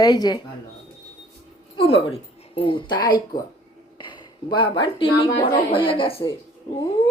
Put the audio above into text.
এই যে। ভালো হবে। ও বাবারে, ও তাই কর বাবা, টিমি বড় হয়ে গেছে। ও।